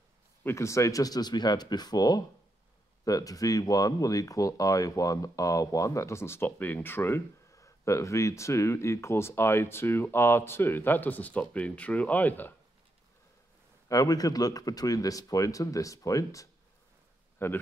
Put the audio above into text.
We can say, just as we had before, that V1 will equal I1 R1. That doesn't stop being true. That V2 equals I2 R2. That doesn't stop being true either. And we could look between this point and this point. And if